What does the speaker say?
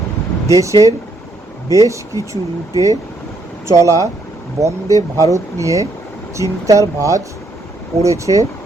দেশের বেশ কিছু রুটে চলা বন্দে ভারত নিয়ে চিন্তার ভাঁজ পড়েছে।